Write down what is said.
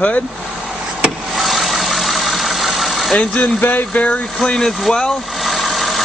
Hood. Engine bay very clean as well.